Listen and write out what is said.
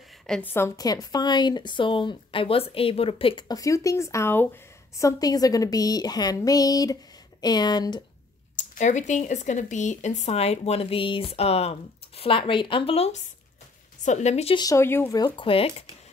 and some can't find. So I was able to pick a few things out. Some things are going to be handmade, and everything is going to be inside one of these flat rate envelopes. So let me just show you real quick.